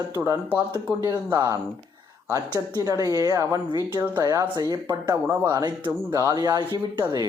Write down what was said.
பார்த்து கொண்டிருந்தான். அச்சத்தினிடையே அவன் வீட்டில் தயார் செய்யப்பட்ட உணவு அனைத்தும் காலியாகிவிட்டது.